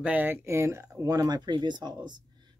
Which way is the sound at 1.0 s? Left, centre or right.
Right.